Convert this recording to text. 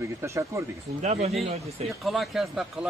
بگیر. تشکر دیگه. زنده باشین حاجی صاحب. این قلا که هست، قلا.